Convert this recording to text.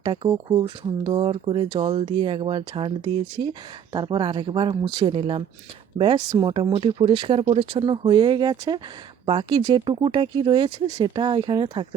টাকেও খুব সুন্দর করে জল দিয়ে একবার ঝাঁট দিয়েছি, তারপর আরেকবার মুছে নিলাম। ব্যাস, মোটামুটি পরিষ্কার পরিচ্ছন্ন হয়ে গেছে। বাকি যেটুকুটা কি রয়েছে সেটা এখানে থাকতে।